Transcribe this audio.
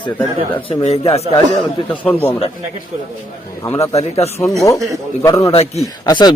তার সে মেয়েকে আজকে আসে, ওইটা শুনবো আমরা তার এটা শুনবো ঘটনাটা কি। আচ্ছা।